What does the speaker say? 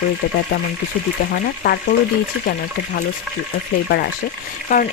এটাতে তেমন কিছু দিতে হয় না, তারপরও দিয়েছি যেন একটা ভালো ফ্লেভার আসে, কারণ।